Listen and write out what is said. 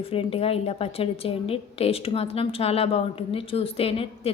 డిఫరెంట్గా ఇలా పచ్చడి చేయండి. టేస్ట్ మాత్రం చాలా బాగుంటుంది. చూస్తేనే.